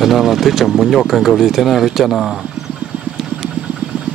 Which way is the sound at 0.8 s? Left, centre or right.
Centre.